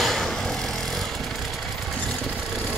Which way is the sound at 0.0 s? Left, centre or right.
Centre.